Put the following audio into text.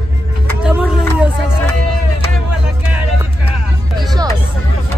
Estamos re diosas. Ellos.